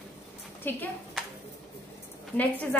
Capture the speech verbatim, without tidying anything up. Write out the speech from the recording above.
ठीक है। नेक्स्ट।